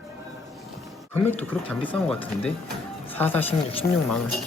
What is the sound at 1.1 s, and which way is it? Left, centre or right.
Speech, centre.